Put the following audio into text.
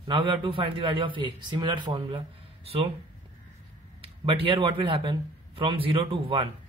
Now we have to find the value of a, similar formula. So but here what will happen, from 0 to 1.